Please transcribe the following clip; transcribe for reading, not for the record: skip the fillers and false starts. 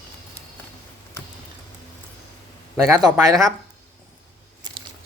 รายการต่อไปนะครับ